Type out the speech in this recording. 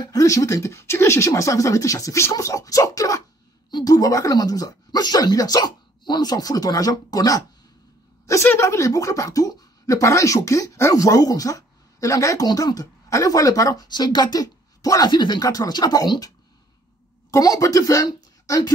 Avec les cheveux teintés. Tu viens chercher ma soeur, vous avez été chassé. Fiche comme ça, sors, qui là-bas. Même si tu as le milliard, sors. Moi, nous sommes fous de ton argent, connard. Essayez d'avoir les boucles partout. Le parent est choqué, un voyou comme ça. Et la gars est contente. Allez voir les parents, c'est gâté. Toi, la fille de 24 ans, là, tu n'as pas honte? Comment on peut te faire un truc?